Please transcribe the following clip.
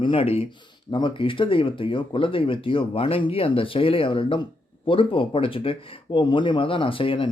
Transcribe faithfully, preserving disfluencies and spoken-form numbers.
முன்னாடி நமக்கு இஷ்ட தெய்வத்தையோ குல தெய்வத்தையோ வணங்கி அந்த செயலை அவரிடம் பொறுப்பை ஒப்படைச்சிட்டு, ஓ மூலியமாக தான் நான் செய்கிறேன்.